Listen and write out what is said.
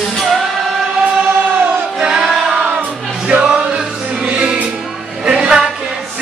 Slow down, you're losing me, and I can't see.